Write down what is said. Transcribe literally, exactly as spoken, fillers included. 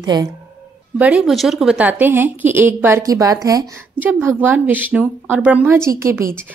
है। बड़े बुजुर्ग बताते हैं कि एक बार की बात है जब भगवान विष्णु और ब्रह्मा जी के बीच।